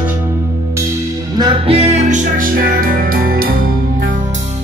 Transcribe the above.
Na piersiach świat.